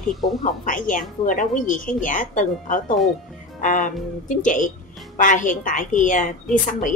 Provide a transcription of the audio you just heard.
Thì cũng không phải dạng vừa đâu quý vị khán giả, từng ở tù chính trị và hiện tại thì đi sang Mỹ.